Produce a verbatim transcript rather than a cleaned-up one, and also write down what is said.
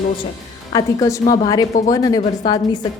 છે. આથી કચ્છમાં ભારે પવન અને વરસાદની.